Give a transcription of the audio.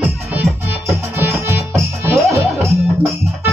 (no speech)